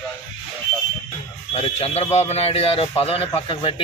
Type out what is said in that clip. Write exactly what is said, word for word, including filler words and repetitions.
మరి చంద్రబాబు నాయుడు గారు పదవిని పక్కకు పెట్టి.